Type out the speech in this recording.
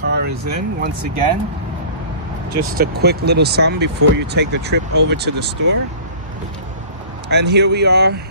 Car is in once again. Just a quick little sum before you take the trip over to the store. And here we are.